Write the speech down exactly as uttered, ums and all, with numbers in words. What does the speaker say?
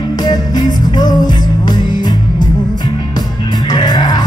Get these clothes removed. Yeah.